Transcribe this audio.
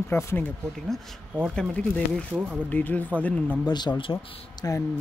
Prof நீங்கள் போட்டிங்கன்னா automatically they will show our details for the numbers also. And.